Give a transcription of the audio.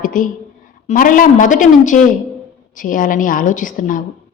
ఆపితే మరలా మొదటి నుంచే చేయాలని ఆలోచిస్తున్నావు.